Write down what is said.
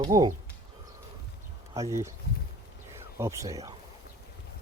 하고 아직 없어요.